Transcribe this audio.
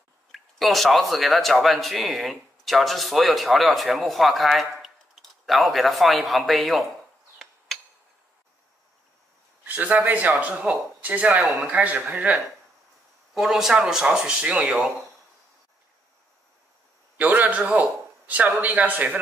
用勺子给它搅拌均匀，搅至所有调料全部化开，然后给它放一旁备用。食材备齐好之后，接下来我们开始烹饪。锅中下入少许食用油，油热之后，下入沥干水分。